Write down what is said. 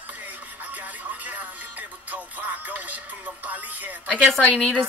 I guess all you need is